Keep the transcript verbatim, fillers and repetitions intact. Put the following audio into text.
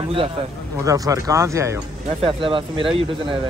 मुजफ्फर। मुजफ्फर, कहाँ से आए हो? मैं फैसलाबाद से, मेरा भी यूट्यूब चैनल है।